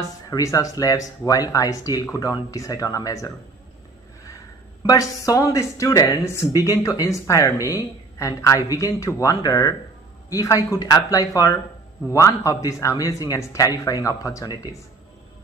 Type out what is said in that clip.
Research labs while I still couldn't decide on a major. But soon the students began to inspire me, and I began to wonder if I could apply for one of these amazing and terrifying opportunities.